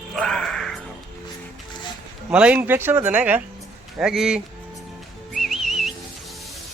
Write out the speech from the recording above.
मला इन्फेक्शन होतं नाही का मॅगी?